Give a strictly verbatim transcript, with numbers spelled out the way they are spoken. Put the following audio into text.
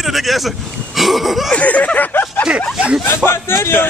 The nigga answer. That's what I said, yo.